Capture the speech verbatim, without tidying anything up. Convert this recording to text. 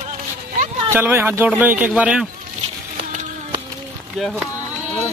चल भाई हाथ जोड़ लो एक एक बार।